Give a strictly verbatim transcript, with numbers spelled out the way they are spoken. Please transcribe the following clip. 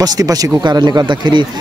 बस्ती बसेको कारणले गर्दाखेरि।